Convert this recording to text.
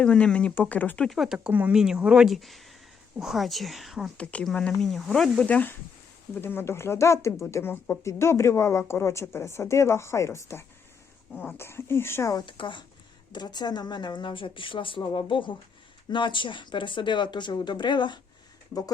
Вони мені поки ростуть в такому міні-городі у хаті. От такий в мене міні-город буде. Будемо доглядати, будемо попідобрювала, коротше, пересадила, хай росте. От. І ще от така драцена в мене, вона вже пішла, слава Богу, наче пересадила, теж удобрила. Бо